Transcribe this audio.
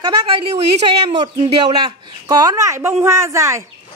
Các bác ơi lưu ý cho em một điều là có loại bông hoa dài.